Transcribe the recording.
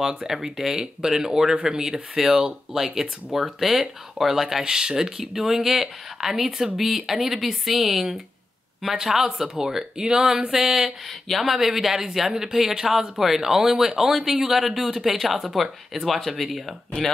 Vlogs every day, but in order for me to feel like it's worth it or like I should keep doing it, I need to be seeing my child support. You know what I'm saying? Y'all my baby daddies, y'all need to pay your child support. And the only thing you gotta do to pay child support is watch a video, you know?